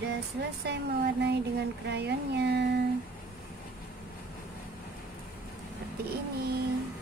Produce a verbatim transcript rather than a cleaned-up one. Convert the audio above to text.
Sudah selesai mewarnai dengan krayonnya. Seperti ini.